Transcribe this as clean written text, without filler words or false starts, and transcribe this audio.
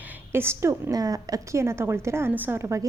ಎಷ್ಟು ಅಕ್ಕಿಯನ್ನು ತಗೊಳ್ತೀರಾ ಅನುಸಾರವಾಗಿ.